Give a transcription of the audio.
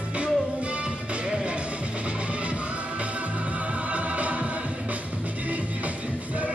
You. Yeah.